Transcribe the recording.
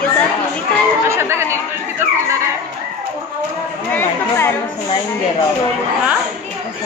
के साथ यूनिकॉर्न। अच्छा, का नील कितना सुंदर है। सुनाई नहीं दे रहा। हाँ।